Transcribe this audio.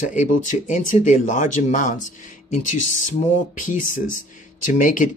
Are able to enter their large amounts into small pieces to make it